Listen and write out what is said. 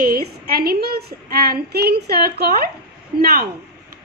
Animals and things are called noun.